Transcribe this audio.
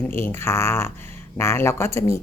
นั่นเองค่ะนะแล้วก็จะมี